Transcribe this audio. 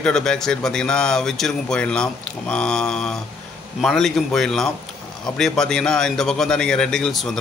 Back side பார்த்தீங்கன்னா விச்சூருக்கும் போயிடலாம், மணலிக்கும் போயிடலாம். அப்படியே பார்த்தீங்கன்னா இந்த பக்கம் தான் நீங்கள் ரெட் ஹில்ஸ் வந்து.